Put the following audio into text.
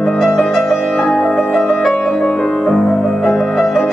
(no speech)